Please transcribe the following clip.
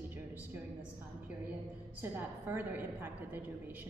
Procedures during this time period, so that further impacted the duration.